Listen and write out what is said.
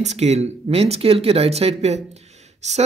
Main scale के right side पे है।